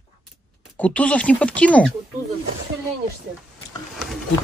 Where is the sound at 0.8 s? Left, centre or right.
Centre.